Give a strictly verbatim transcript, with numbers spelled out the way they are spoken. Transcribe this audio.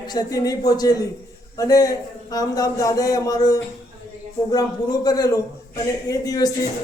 ક્ષતિ નહીં પહોંચેલી. અને આમ આમ દાદાએ અમારો પ્રોગ્રામ પૂરો કરેલો અને એ દિવસથી.